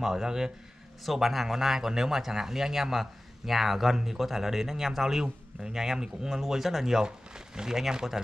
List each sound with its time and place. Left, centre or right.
0.0 s speech: centre